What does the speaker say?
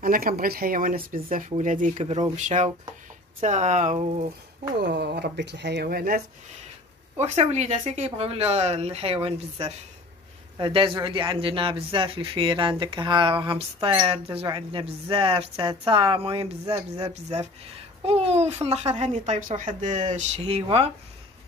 أنا كنبغي الحيوانات بزاف، ولادي كبروا مشاو حتى وربيت الحيوانات، وحتى وليداتي كيبغيو الحيوان بزاف. دازوا علي عندنا بزاف الفيران، داك هامستير دازوا عندنا بزاف، تاتا، المهم بزاف بزاف بزاف. وفي الآخر هاني طيبت واحد الشهيوه.